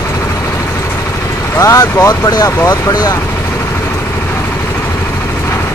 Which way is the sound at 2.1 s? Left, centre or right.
Left.